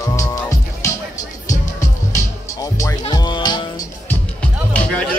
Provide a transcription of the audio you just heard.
Off-White 1. Congratulations.